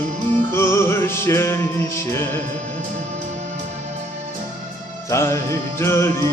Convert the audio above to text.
和贤贤，在这里。